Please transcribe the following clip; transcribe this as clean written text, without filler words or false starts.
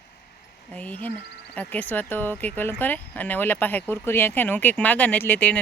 એ હે ને આ કેસવા તો કંઈક ઓલું કરે અને ઓલા પાસે કુરકુરિયા ખાય ને હું કંઈક માગા ને એટલે તેને.